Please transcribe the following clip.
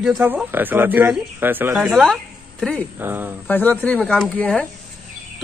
Video था वो फैसला वाली, फैसला 3। हाँ। फैसला 3 में काम किए हैं।